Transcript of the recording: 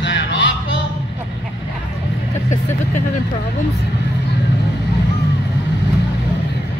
That awful? Is Pacifica having problems?